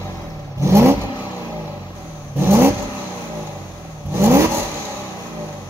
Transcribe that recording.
(no speech)